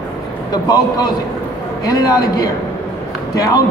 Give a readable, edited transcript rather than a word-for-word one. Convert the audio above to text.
The boat goes in and out of gear. Down.